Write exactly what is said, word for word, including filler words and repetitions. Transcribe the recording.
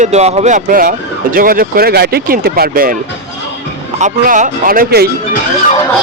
দেওয়া হবে, আপনারা যোগাযোগ করে গাড়িটি কিনতে পারবেন। আপনারা অনেকেই।